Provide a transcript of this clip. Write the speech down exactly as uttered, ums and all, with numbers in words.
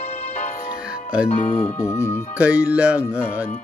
Anong kailangan?